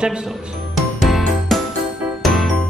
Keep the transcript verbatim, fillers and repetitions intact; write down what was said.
Gemstones.